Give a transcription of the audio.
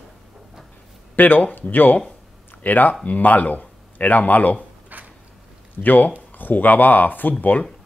Pero yo era malo, era malo. Yo jugaba a fútbol.